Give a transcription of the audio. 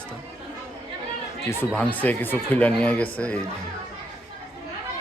কিছু ভাঙছে, কিছু খুলে নিয়ে গেছে। এই।